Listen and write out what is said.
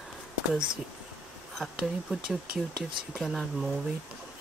because after you put your Q-tips you cannot move it.